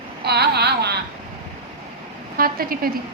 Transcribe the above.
হাতটা টিপে দি।